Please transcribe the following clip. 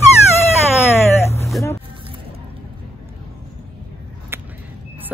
Did I?